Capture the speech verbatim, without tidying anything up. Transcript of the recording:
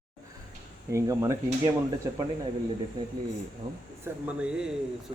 ఇంకా మనకి ఇంకేమైనా ఉంటే చెప్పండి, I will definitely. Sir, మన ఏ.